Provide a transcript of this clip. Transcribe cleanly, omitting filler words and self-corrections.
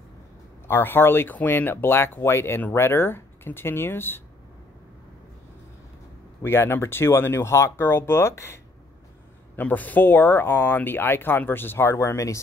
Our Harley Quinn Black, White, and Redder continues. We got number 2 on the new Hawkgirl book. Number 4 on the Icon versus Hardware mini.